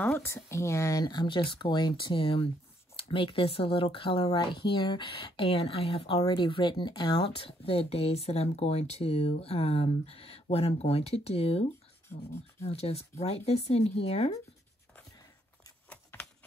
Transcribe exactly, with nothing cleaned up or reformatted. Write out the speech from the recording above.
And I'm just going to make this a little color right here. And I have already written out the days that I'm going to, um, what I'm going to do. I'll just write this in here.